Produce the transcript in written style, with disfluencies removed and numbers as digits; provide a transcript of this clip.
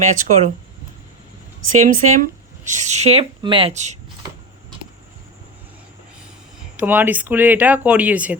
Match করো, same same shape match. তোমার স্কুলে এটা করিয়েছে।